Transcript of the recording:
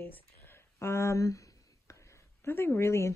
Nothing really.